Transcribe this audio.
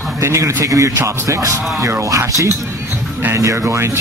Then you're going to take your chopsticks, your ohashi, and you're going